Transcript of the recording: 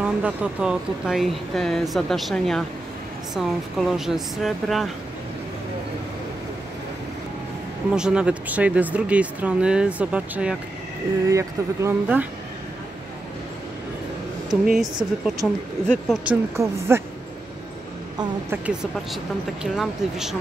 Wygląda to tutaj te zadaszenia są w kolorze srebra. Może nawet przejdę z drugiej strony, zobaczę jak to wygląda. Tu miejsce wypoczynkowe. O, takie, zobaczcie, tam takie lampy wiszą.